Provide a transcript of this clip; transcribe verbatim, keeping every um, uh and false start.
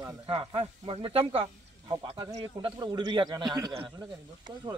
हाँ हाँ, मैं चमका। हाँ काका एक कुंडा तो पूरा उड़ भी गया कहना यहाँ से कहना, सुना क्या नहीं, बस छोड़।